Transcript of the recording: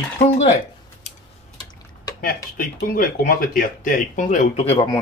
1分ぐらい。ね、ちょっと1分ぐらいこう混ぜてやって、1分ぐらい置いとけばもう。